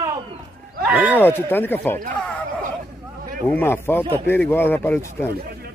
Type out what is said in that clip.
Ganhou, Titânica, falta. Uma falta perigosa para o Titânico.